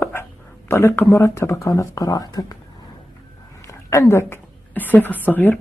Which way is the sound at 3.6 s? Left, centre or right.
Left.